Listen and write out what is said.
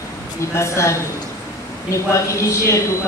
Ipasavyo. Nikuhakikishie tu.